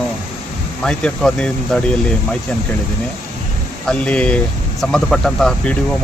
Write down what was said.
ಮಾಹಿತಿ ಹಕ್ಕು ಅಧಿನಿಯಮದ ಅಡಿಯಲ್ಲಿ ಮಾಹಿತಿಯನ್ನು ಕೇಳಿದ್ದೀನಿ. ಅಲ್ಲಿ ಸಂಬಂಧಪಟ್ಟಂತಹ PDO.